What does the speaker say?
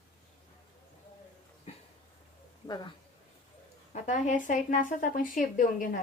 बघा, आता ह्या साईडनं असंच आपण शेप देऊन घेणार.